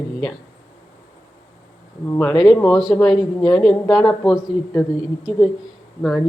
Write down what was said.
ഇല്ല. വളരെ മോശമായ രീതി. ഞാൻ എന്താണ് ആ പോസ്റ്റിൽ ഇട്ടത്? എനിക്കിത് നല്ല.